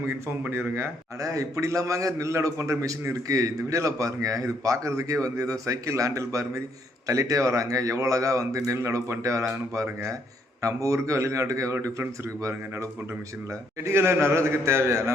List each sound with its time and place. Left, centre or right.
0.5 s a man's voice: right
1.2 s a man's voice: right